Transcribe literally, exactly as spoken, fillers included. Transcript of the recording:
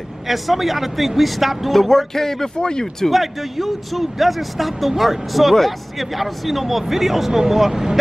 And some of y'all think we stopped doing the work came before YouTube. Right, the YouTube doesn't stop the work. So right. if y'all, if y'all don't see no more videos no more,